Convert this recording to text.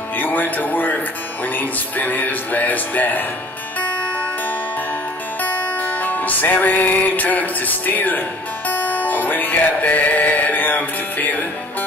He went to work when he'd spent his last dime. And Sammy took to stealing when he got that empty feeling.